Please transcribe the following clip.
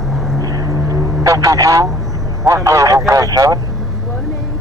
FP2, we're clear from code 7.